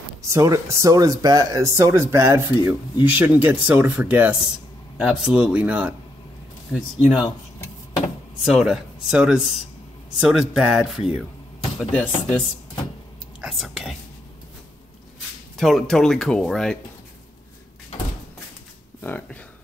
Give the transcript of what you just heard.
Soda's bad. Soda's bad for you. You shouldn't get soda for guests. Absolutely not. Because, you know, soda's bad for you. But this, that's okay. Totally cool, right? All right.